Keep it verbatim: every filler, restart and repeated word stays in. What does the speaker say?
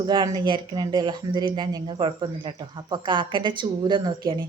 സുഖമാണെന്ന് വിചാരിക്കുന്നുണ്ട്. അൽഹംദുലില്ലാ, ഞങ്ങൾ കുഴപ്പമൊന്നുമില്ല കേട്ടോ. അപ്പോൾ കാക്കന്റെ ചൂര നോക്കിയാണ്.